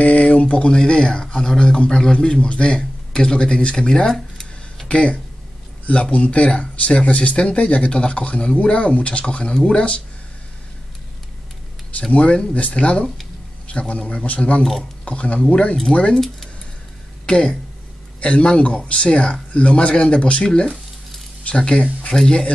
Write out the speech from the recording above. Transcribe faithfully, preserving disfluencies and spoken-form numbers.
Un poco una idea a la hora de comprar los mismos de qué es lo que tenéis que mirar, que la puntera sea resistente, ya que todas cogen holgura o muchas cogen holguras, se mueven de este lado, o sea, cuando movemos el mango cogen holgura y mueven, que el mango sea lo más grande posible, o sea que